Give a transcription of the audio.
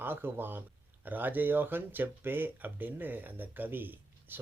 ஆகுவான் ராஜயோகம் செப்பே அப்படின்னு அந்த கவி.